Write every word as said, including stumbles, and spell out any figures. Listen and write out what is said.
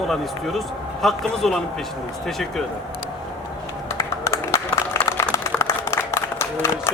Olanı istiyoruz. Hakkımız olanın peşindeyiz. Teşekkür ederim. Ee,